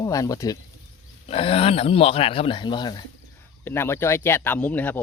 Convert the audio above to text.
วานบ่ถึก น่ะมันเหมาะขนาดครับนะเห็นบ่ครับเป็นน้ำมาจ้อยแจ๊ะตามมุมนะครับผม